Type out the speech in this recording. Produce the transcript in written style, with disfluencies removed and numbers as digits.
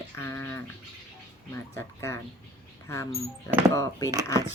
มาจัดการ ทำแล้วก็เป็นอา